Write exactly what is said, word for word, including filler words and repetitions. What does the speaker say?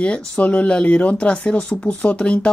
Solo el alerón trasero supuso treinta.